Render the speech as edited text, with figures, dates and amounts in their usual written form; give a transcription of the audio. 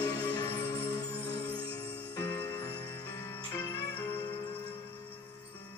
(no speech)